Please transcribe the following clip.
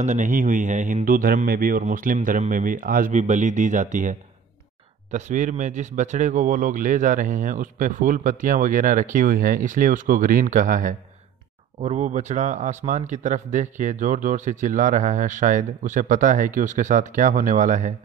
नहीं हुई है। हिंदू धर्म में भी और मुस्लिम धर्म में भी आज भी बलि दी जाती है। तस्वीर में जिस बछड़े को वो लोग ले जा रहे हैं, उस पे फूल पत्तियां वगैरह रखी हुई है, इसलिए उसको ग्रीन कहा है। और वो बछड़ा आसमान की तरफ देख के जोर जोर से चिल्ला रहा है, शायद उसे पता है कि उसके साथ क्या होने वाला है।